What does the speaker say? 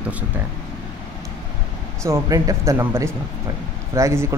ತೋರಿಸುತ್ತೆ. So printf the number is not prime. Frag is equal.